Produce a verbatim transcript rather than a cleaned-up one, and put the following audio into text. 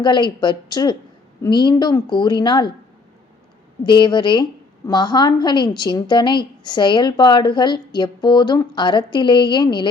பற்று மீண்டும் கூறினால், தேவரே, மகான்களின் சிந்தனை, செயல்பாடுகள் எப்போதும் அறத்திலேயே நிலை.